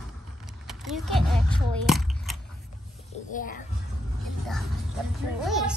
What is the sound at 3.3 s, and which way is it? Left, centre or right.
Speech, left.